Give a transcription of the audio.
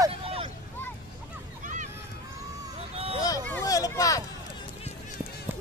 Ya, gue lepas.